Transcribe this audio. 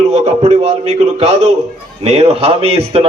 ఒకప్పుడు వాల్మీకులు కాదు. నేను హామీ ఇస్తున్నా.